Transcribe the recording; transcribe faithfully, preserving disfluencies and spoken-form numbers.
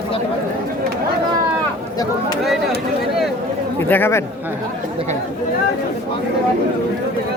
কি দেখাবেন? হ্যাঁ, দেখেন।